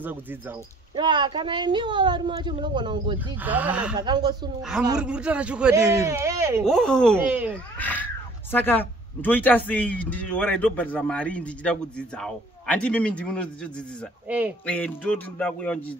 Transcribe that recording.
Kudzidzawo. Ah, kana imiwo varume vacho munogona kungodzidzawo kana zvakangosununguka. Muri kutaura chokwadi imi? Oh. Saka ndoita sei? Alright, ndobhadhara mari ndichida kudzidzawo. Handi imimi ndimunodzidzisa? Eh. Ndoti ndoda kuuya.